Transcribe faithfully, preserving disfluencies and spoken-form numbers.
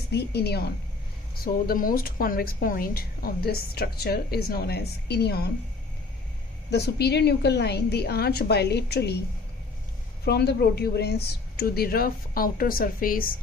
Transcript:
The inion. So the most convex point of this structure is known as inion. The superior nuchal line, the arch bilaterally from the protuberance to the rough outer surface.